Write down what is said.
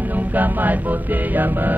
Nunca mais botei a mão.